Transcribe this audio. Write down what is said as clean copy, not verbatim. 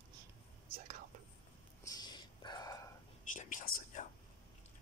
Ça grimpe. Je l'aime bien Sonia.